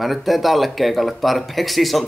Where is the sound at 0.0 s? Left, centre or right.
Centre.